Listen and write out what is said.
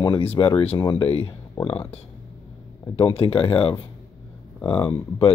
One of these batteries in one day or not. I don't think I have, but.